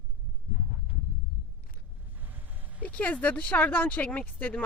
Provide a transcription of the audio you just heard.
Bir kez de dışarıdan çekmek istedim.